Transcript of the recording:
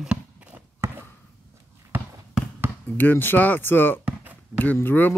Getting shots up, getting dribble.